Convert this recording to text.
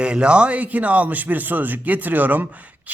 La ekini almış bir sözcük getiriyorum.